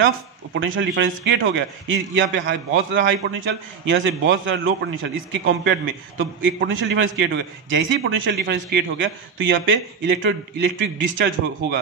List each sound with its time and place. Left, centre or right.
0.6 s a man's voice: right